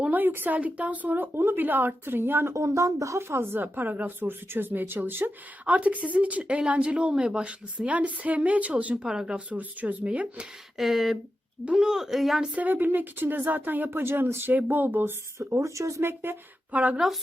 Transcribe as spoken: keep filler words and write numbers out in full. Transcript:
Ona yükseldikten sonra onu bile arttırın. Yani ondan daha fazla paragraf sorusu çözmeye çalışın. Artık sizin için eğlenceli olmaya başlasın. Yani sevmeye çalışın paragraf sorusu çözmeyi. Ee, bunu yani sevebilmek için de zaten yapacağınız şey bol bol soru çözmek ve paragraf.